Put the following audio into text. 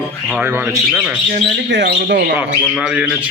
Hayvan için değil mi? Genellikle yavruda olan. Bak bunlar yeni.